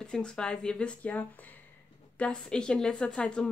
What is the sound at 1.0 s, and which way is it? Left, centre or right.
Speech, left.